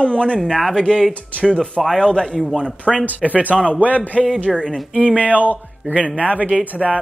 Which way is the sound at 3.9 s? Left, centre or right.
Left.